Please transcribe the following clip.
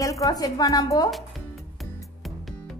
Crochet বানাবো।